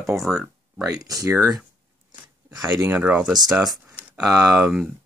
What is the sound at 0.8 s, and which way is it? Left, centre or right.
Speech, right.